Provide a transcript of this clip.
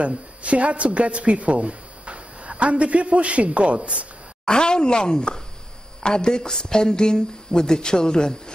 She had to get people. And the people she got, how long are they spending with the children?